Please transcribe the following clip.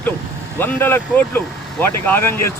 వందల కోట్లు వాటికి ఆగం చేస్తూ.